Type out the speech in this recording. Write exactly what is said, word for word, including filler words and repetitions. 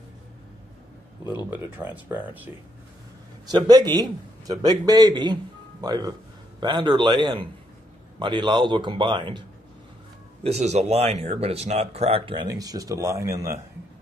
A little bit of transparency. It's a biggie. It's a big baby by Vanderlei and Marilaldo combined. This is a line here, but it's not cracked or anything. It's just a line in the